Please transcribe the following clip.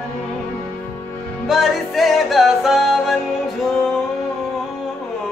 बरसेगा सावन झूम।